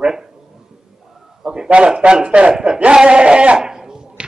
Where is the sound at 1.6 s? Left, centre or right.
Right.